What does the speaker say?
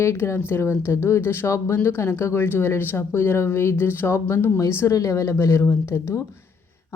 8 grams ಇರುವಂಥದ್ದು. ಇದು shop ಬಂದು ಕನಕ gold jewellery shop. ಇದ್ರ ಶಾಪ್ ಬಂದು ಮೈಸೂರಲ್ಲಿ ಅವೈಲಬಲ್ ಇರುವಂಥದ್ದು.